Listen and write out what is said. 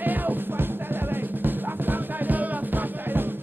Eu fuck that.